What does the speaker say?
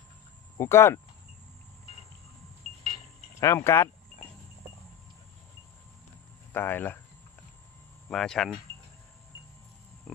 กูเกิล ห้ามกัด ตายละ มาฉัน